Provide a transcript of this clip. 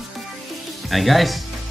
Hai guys.